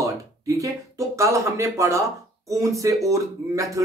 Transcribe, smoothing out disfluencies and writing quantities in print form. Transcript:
ठीक है, तो कल हमने पढ़ा कौन से और मेथड।